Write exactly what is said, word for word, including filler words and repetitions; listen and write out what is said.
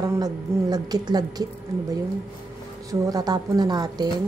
Naglagkit-lagkit. Ano ba yun? So, tatapon na natin.